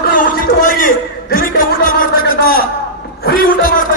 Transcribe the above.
ಉಚಿತವಾಗಿ ದಿನಕ್ಕೆ ಊಟ ಮಾಡ್ತಕ್ಕಂಥ, ಫ್ರೀ ಊಟ ಮಾಡ್ತಕ್ಕಂಥ.